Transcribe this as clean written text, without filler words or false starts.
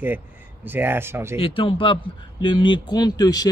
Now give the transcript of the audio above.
Que j'ai à changer. Et ton pape, le micro te.